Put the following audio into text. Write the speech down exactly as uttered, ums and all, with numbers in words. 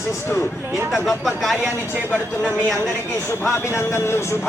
ఆశిస్తూ ఇంత గొప్ప కార్యాన్ని చేపడుతున్న మీ అందరికీ శుభాభినందనలు, శుభ.